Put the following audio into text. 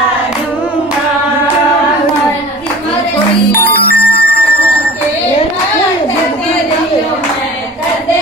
दूंगा।